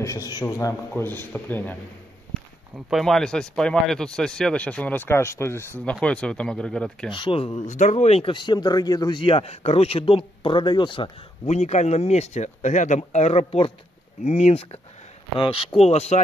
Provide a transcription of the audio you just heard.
Сейчас еще узнаем, какое здесь отопление. Поймали тут соседа, сейчас он расскажет, что здесь находится в этом агрогородке. Что, здоровенько всем, дорогие друзья. Короче, дом продается в уникальном месте. Рядом аэропорт Минск, школа, садик.